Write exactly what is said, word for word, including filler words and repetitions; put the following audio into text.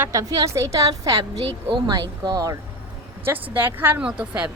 Viewers, এটার fabric, oh my god, just দেখার মতো ফ্যাব্রিক।